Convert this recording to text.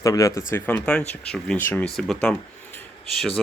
Вставляти цей фонтанчик, щоб в інше місце, бо там ще за.